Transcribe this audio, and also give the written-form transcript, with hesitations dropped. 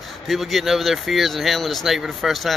People getting over their fears and handling a snake for the first time.